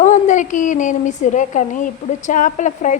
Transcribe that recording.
అందరికీ నేను మీ సురేఖని. ఇప్పుడు చేపల ఫ్రై.